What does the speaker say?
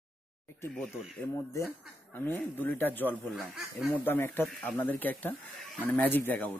একটি বোতল, এর মধ্যে আমি 2 লিটার জল ভরলাম। এর মধ্যে আমি আপনাদেরকে একটা ম্যাজিক দেখাবো।